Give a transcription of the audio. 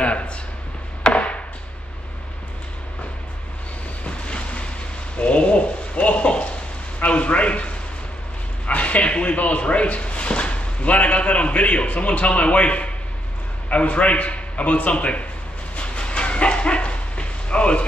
Happens. Oh, I was right. I can't believe I was right. I'm glad I got that on video. Someone tell my wife I was right about something. Oh, it's